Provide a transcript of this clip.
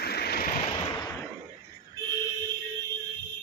(no speech)